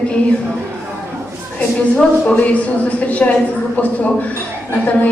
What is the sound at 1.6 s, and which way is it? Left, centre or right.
A woman's voice, centre.